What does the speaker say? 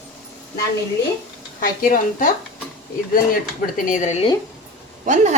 ನಾನಿಲ್ಲಿ ಹಾಕಿರುವಂಥ ಇದನ್ನು ಇಟ್ಬಿಡ್ತೀನಿ. ಇದರಲ್ಲಿ ಒಂದು.